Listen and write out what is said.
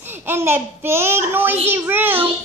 In the big noisy room.